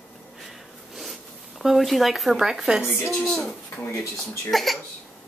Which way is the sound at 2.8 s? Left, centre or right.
Left.